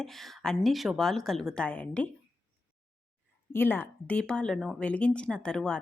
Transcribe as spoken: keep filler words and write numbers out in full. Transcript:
అన్ని శుభాలు కలుగుతాయండి. ఇలా దీపాలను వెలిగించిన తరువాత.